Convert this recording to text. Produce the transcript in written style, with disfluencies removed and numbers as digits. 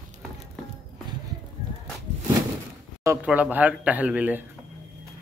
अब थोड़ा बाहर टहल भी ले।